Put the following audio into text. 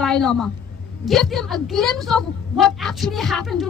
Lama. Give them a glimpse of what actually happened.